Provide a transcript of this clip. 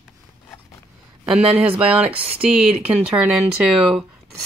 And then his bionic steed can turn into the